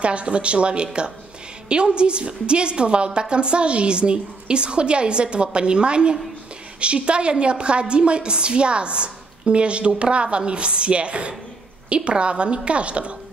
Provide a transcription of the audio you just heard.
Каждого человека. И он действовал до конца жизни, исходя из этого понимания, считая необходимой связь между правами всех и правами каждого.